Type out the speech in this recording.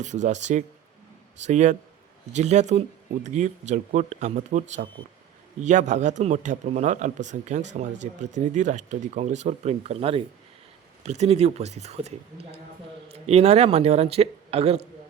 तुजा शेख सय्यद, जिल्ह्यातून उदगीर, जळकोट, अहमदपूर, चाकूर या भागातून मोठ्या प्रमाणावर अल्पसंख्याक समाजाचे प्रतिनिधी, राष्ट्रवादी काँग्रेसवर प्रेम करणारे प्रतिनिधी उपस्थित होते. येणाऱ्या मान्यवरांचे अगर.